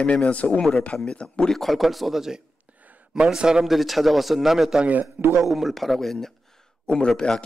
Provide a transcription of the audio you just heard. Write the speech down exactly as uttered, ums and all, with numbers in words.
헤매면서 우물을 팝니다. 물이 콸콸 쏟아져요. 마을 사람들이 찾아와서 남의 땅에 누가 우물을 파라고 했냐? 우물을 빼앗.